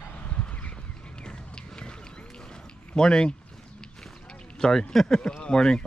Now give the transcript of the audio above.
Morning. Sorry. Morning.